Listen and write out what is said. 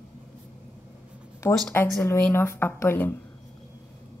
Postaxial vein of upper limb.